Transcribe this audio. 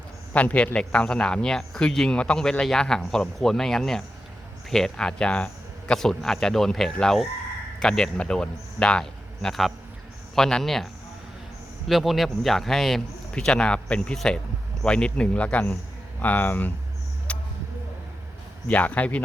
แผ่นเพจเหล็กตามสนามเนี่ยคือยิงมันต้องเว้นระยะห่างพอสมควรไม่งั้นเนี่ย เพจอาจจะกระสุนอาจจะโดนเพจแล้วกระเด็นมาโดนได้นะครับ เพราะนั้นเนี่ย เรื่องพวกนี้ผมอยากให้พิจารณาเป็นพิเศษไว้นิดหนึ่งแล้วกัน อยากให้พี่